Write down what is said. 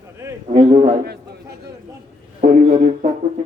মেজো ভাই পরিবারের পক্ষ থেকে।